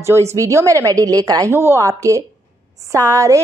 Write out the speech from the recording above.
जो इस वीडियो में रेमेडी लेकर आई हूँ वो आपके सारे